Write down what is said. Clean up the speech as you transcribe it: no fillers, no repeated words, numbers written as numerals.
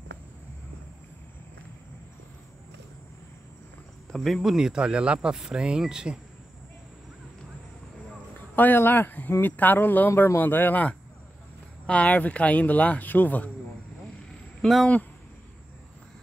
Tá bem bonito, olha lá pra frente. Olha lá, imitaram o Lamba, Armando, olha lá. A árvore caindo lá, chuva. Não.